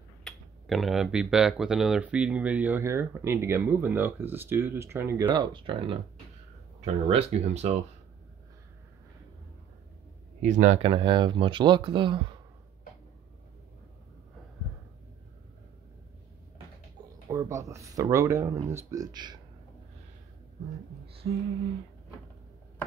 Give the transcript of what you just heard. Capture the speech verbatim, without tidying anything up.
Gonna be back with another feeding video here. I need to get moving though, because this dude is trying to get out. He's trying to trying to rescue himself. He's not gonna have much luck though. We're about to throw down in this bitch. Let me see.